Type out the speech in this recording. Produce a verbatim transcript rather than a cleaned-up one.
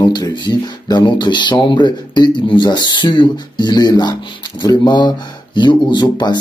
Notre vie, dans notre chambre, et il nous assure, il est là. Vraiment, yo ozo.